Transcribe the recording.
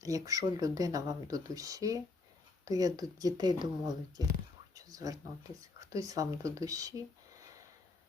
Якщо людина вам до душі, то я до дітей, до молоді хочу звернутися. Хтось вам до душі.